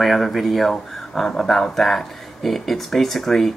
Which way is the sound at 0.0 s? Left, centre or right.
Centre.